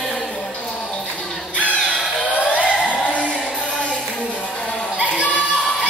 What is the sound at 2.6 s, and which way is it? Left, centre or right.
Music, left.